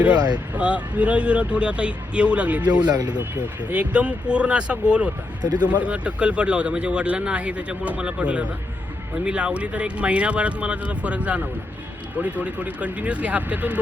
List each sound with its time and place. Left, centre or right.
0.3 s speech: centre
2.8 s speech: right
3.6 s speech: centre
5.4 s speech: right
5.6 s speech: centre